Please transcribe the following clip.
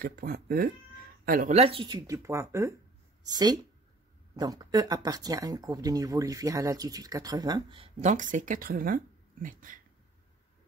Le point E. Alors, l'altitude du point E, c'est, donc E appartient à une courbe de niveau اللي فيها l'altitude 80, donc c'est 80 mètres.